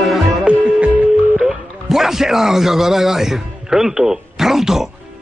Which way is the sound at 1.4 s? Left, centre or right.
Centre.